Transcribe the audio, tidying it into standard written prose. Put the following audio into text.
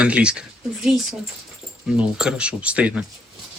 Англійська. 8. Ну, хорошо, встигне.